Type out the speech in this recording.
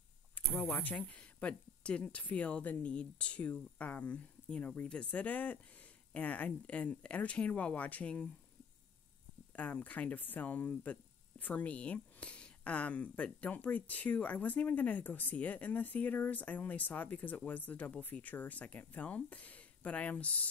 While watching, but didn't feel the need to, you know, revisit it. And entertained while watching kind of film, but for me. But Don't Breathe 2, I wasn't even going to go see it in the theaters. I only saw it because it was the double feature second film. But I am